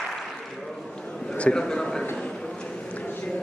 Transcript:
Sí.